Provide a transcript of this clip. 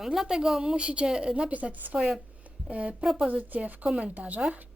Dlatego musicie napisać swoje propozycje w komentarzach.